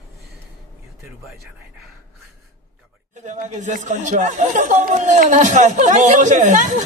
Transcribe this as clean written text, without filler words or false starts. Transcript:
言うてる場合じゃないな。山口です。こんにちは。水戸黄門のような。はい、もう申し訳ない。